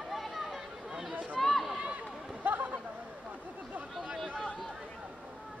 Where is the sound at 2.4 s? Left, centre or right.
Right.